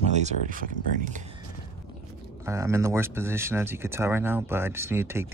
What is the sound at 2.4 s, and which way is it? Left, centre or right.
Speech, centre.